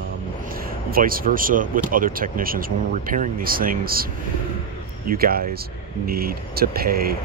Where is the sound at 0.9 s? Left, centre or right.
Right.